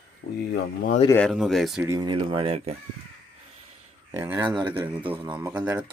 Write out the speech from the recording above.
അയ്യോ, അമ്മാതിരി ആയിരുന്നു ഗൈസ് ഇടിമിന്നലും മഴയൊക്കെ. എങ്ങനെയാണെന്ന് അറിയത്തില്ല ഇന്നത്തെ ദിവസം. നമുക്കെന്തായാലും.